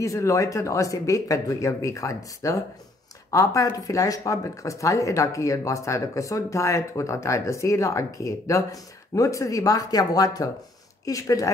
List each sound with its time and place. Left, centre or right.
0.0 s speech: left